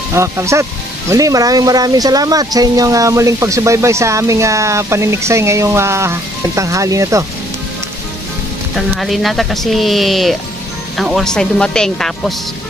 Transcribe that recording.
Oh, Kamsat, muli maraming maraming salamat sa inyong muling pagsubaybay sa aming paniniksay ngayong tanghali na to. Tanghali na ta kasi ang oras ay dumating tapos.